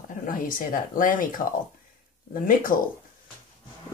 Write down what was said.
I don't know how you say that. Lamicall. Lamicall.